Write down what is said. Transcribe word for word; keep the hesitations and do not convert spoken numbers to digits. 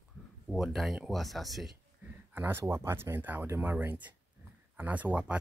Wowɔ dan, wowɔ asase, anaasɛ wowɔ apartment a wode ma rent, anaasɛ wowɔ apartment.